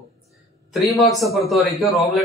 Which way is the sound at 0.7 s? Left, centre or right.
Centre.